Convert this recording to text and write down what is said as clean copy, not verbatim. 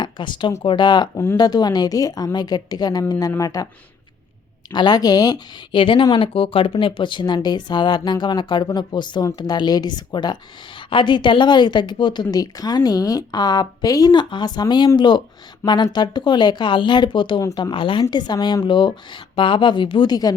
కష్టం కూడా ఉండదు అనేది అమ్మాయి గట్టిగా నమ్మిందనమాట. అలాగే ఏదైనా మనకు కడుపు నొప్పి వచ్చిందండి, సాధారణంగా మనకు కడుపు నొప్పి వస్తూ ఉంటుంది ఆ లేడీస్ కూడా, అది తెల్లవారికి తగ్గిపోతుంది. కానీ ఆ పెయిన్ ఆ సమయంలో మనం తట్టుకోలేక అల్లాడిపోతూ ఉంటాం. అలాంటి సమయంలో బాబా విభూతి.